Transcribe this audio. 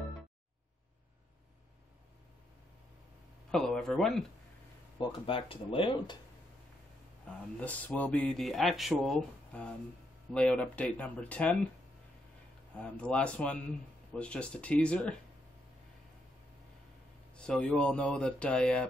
Hello everyone, welcome back to the layout. This will be the actual layout update number 10. The last one was just a teaser. So you all know that I